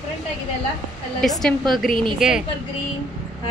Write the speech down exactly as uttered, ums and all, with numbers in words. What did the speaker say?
Different ಆಗಿದೆ ಅಲ್ಲ? Distemper ಗ್ರೀನಿಗೆ green.